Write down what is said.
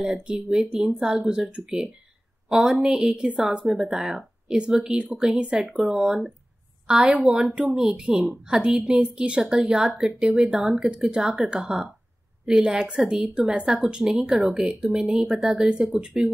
अलहदगी हुए 3 साल गुजर चुके। ऑन ने एक ही सांस में बताया। इस वकील को कहीं सेट करो on, I want to meet him. हदीद ने इसकी शक्ल याद करते हुए दांत कचकचा कर कहा। रिलैक्स हदीद, तुम ऐसा कुछ नहीं करोगे। तुम्हें नहीं पता अगर इसे कुछ भी।